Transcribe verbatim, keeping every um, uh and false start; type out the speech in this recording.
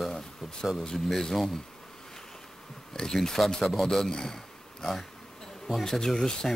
Comme ça, dans une maison, et qu'une femme s'abandonne. Hein? Ouais, mais ça dure juste cinq.